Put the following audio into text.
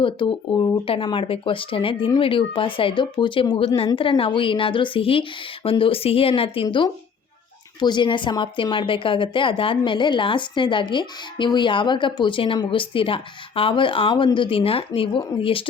ಹೊತ್ತು ಊಟನ ಮಾಡಬೇಕು ಅಷ್ಟೇ. ದಿನವಿಡೀ ಉಪವಾಸ ಇದ್ದು ಪೂಜೆ ಮುಗಿದ ನಂತರ ನಾವು ಏನಾದರೂ ಒಂದು ಸಿಹಿಯನ್ನು ತಿಂದು ಪೂಜೆನ ಸಮಾಪ್ತಿ ಮಾಡಬೇಕಾಗತ್ತೆ. ಅದಾದಮೇಲೆ ಲಾಸ್ಟ್ನೇದಾಗಿ ನೀವು ಯಾವಾಗ ಪೂಜೆನ ಮುಗಿಸ್ತೀರಾ ಆ ಒಂದು ದಿನ ನೀವು ಎಷ್ಟು.